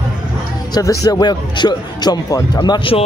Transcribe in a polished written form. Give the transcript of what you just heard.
So this is a real jump front. I'm not sure.